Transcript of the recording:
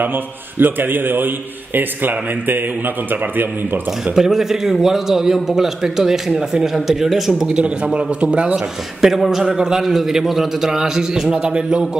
Lo que a día de hoy es claramente una contrapartida muy importante. Podemos decir que guarda todavía un poco el aspecto de generaciones anteriores, un poquito lo que estamos acostumbrados, pero volvemos a recordar, y lo diremos durante todo el análisis, es una tablet low cost.